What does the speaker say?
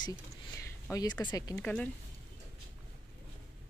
और ये इसका सेकंड कलर है।